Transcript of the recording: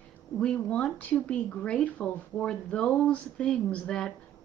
We want to be grateful for those things that